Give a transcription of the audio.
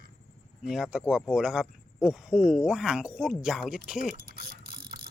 นี่ครับตะกั่วโผล่แล้วครับ โอ้โหหางโคตรยาวยัดเข้